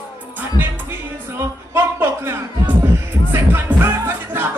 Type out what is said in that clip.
And them feel so bumbo clock. Second verse of the talk.